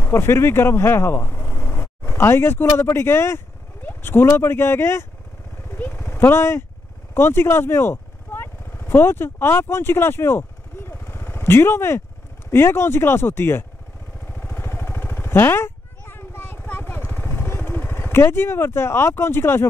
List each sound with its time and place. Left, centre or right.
0.0 s speech: left
7.2 s vehicle: left
12.4 s speech: left
14.2 s vehicle: left